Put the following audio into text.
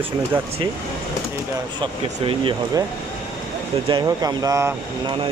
স্টেশনে যাচ্ছি, এটা সব কিছু ইয়ে হবে। তো যাই হোক, আমরা নানা।